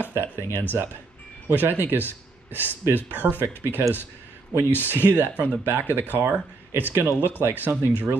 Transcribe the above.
That thing ends up, which I think is perfect, because when you see that from the back of the car, it's going to look like something's really